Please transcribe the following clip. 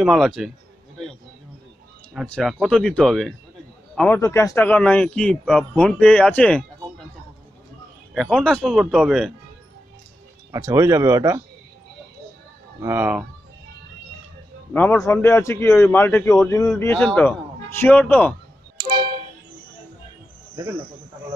মাল আছে। আচ্ছা, কত দিতে হবে? আমার তো ক্যাশ টাকা নাই, কি ফোনপে আছে? অ্যাকাউন্ট ট্রান্সফার করতে হবে। আচ্ছা, হয়ে যাবে ওটা। হ্যাঁ, না, আমার সন্দেহ আছে কি ওই মালটা কি অরিজিনাল দিয়েছেন তো? শিওর তো? দেখেন না কত টাকা।